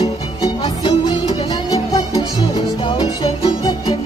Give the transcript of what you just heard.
A se uită la nepoată și își dau ușor din toate.